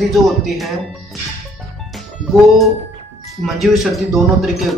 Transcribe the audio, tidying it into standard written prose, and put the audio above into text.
जो होती है वो मंजी हुई सर्दी दोनों तरीके।